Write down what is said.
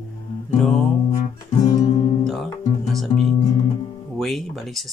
No. Ito, nasa B. Way, balik sa